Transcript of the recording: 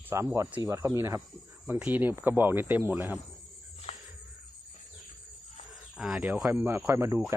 3 บอร์ด4บอร์ดก็มีนะครับ บางทีนี่กระบอกนี่เต็มหมดเลยครับ เดี๋ยวค่อยมาดูกัน